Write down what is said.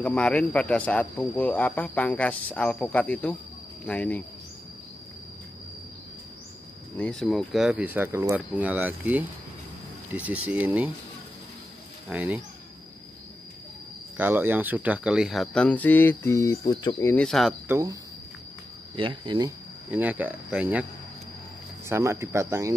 Kemarin pada saat pungkul pangkas alpukat itu. Nah, ini semoga bisa keluar bunga lagi di sisi ini. Nah, ini kalau yang sudah kelihatan sih di pucuk ini satu ya, ini agak banyak, sama di batang ini.